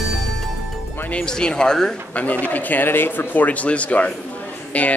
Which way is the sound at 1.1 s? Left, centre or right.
Centre.